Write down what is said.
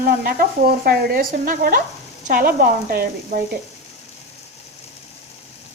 ఉన్నాక 4-5 డేస్ ఉన్నా కూడా చాలా బాగుంటాయి అవి బయటే.